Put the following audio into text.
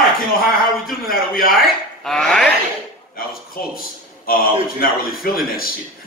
All right, Kent, Ohio, how we doing tonight? Are we all right? All right. That was close, but you're not really feeling that shit.